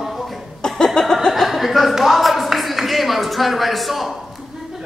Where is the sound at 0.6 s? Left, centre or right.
Centre.